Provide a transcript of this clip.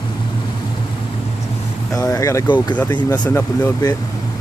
All right, I gotta go because I think he's messing up a little bit.